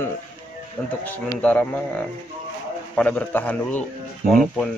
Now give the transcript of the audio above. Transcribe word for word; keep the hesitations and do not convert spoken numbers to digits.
Untuk sementara mah pada bertahan dulu, Hmm. walaupun.